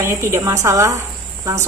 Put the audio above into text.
Tidak masalah, langsung.